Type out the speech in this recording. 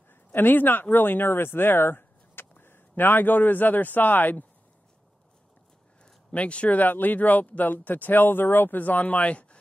And he's not really nervous there. Now I go to his other side. Make sure that lead rope, the tail of the rope is on my